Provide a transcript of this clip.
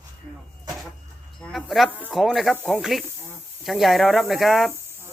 ครับรับของนะครับของคลิก ช่างใหญ่เรารับนะครับ